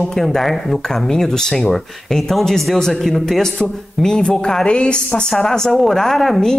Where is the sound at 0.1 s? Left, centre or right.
Centre.